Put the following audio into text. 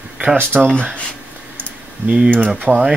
Custom, new and apply.